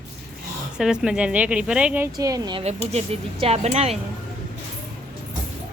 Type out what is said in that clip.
સરસ મજાની રેકડી ભરાઈ ગઈ છે અને હવે પૂજા દીદી ચા બનાવે છે.